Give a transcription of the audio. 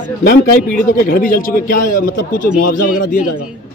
Ma'am, कई पीड़ितों के घर भी जल चुके, क्या मतलब कुछ मुआवजा वगैरह दिया जाएगा?